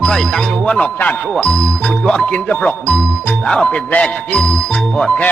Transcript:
ใครตั้งอยู่หัวนอกชานครัว กูจั่วกินจะปลอก แล้วมาเป็นแรงที่ พอแข